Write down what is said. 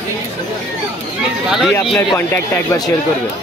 দিয়ে আপনার কন্ট্যাক্টটা একবার শেয়ার করবেন।